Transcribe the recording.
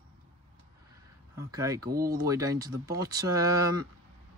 Okay, go all the way down to the bottom.